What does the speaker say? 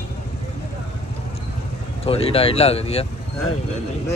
थोड़ी टाइट लग रही है। नहीं।